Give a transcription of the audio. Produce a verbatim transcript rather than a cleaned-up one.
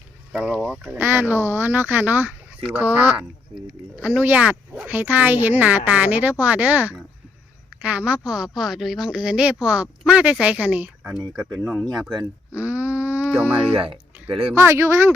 ตะล้อเขาเรียก ตาหลอเนาะค่ะเนาะ ชื่อว่า ขอ ซ่านคือดี อนุญาตให้ทายเห็นหน้าตาในเด้อพ่อเด้อค่ะมาพ่อพ่อโดยบังเอิญเด้พ่อมาแต่ไสค่ะนี่ อันนี้ก็เป็นน้องเมียเพื่อน อืม เที่ยวมาเรื่อยก็เลย พ่ออยู่ทาง